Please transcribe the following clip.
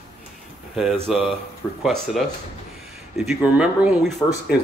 has requested us. If you can remember when we first